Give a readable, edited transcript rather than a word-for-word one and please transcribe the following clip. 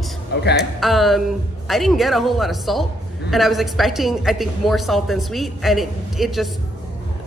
Okay. I didn't get a whole lot of salt, and I was expecting, I think, more salt than sweet, and it just,